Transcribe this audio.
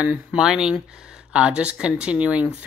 Mining, just continuing.